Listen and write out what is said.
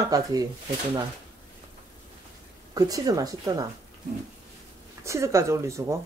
까지 해주나. 그 치즈 맛있더나. 응. 치즈까지 올려주고.